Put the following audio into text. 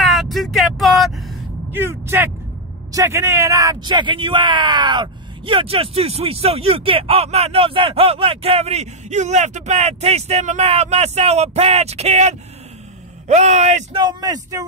To get bought. You checking in, I'm checking you out. You're just too sweet, so you get off my nose and hurt like cavity. You left a bad taste in my mouth, my Sour Patch Kid. Oh, it's no mystery.